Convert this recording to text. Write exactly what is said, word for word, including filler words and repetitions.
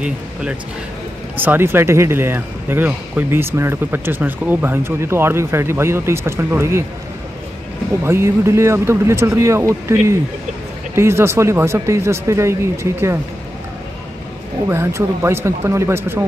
तो लेट्स, सारी फ़्लाइटें ही डिले हैं, देख रहे हो, कोई बीस मिनट, कोई पच्चीस मिनट को। ओ भाई चोदी तो आठ बजे की फ़्लाइट थी भाई, ये तो तेईस पचपन पे उड़ेगी। ओ भाई ये भी डिले है, अभी तक डिले चल रही है। ओ तेरी तेईस दस वाली भाई साहब तेईस दस पे जाएगी, ठीक है। ओ बहन चो तो बाईस पचपन वाली बाईस पचपन।